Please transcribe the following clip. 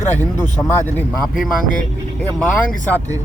હિન્દુ સમાજની માફી માંગે એ માંગ સાથે.